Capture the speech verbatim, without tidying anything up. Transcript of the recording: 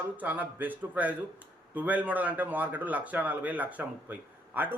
చాలా best price. Twelve model అంటే market లక్ష నలభై, లక్ష ముప్పై అటు.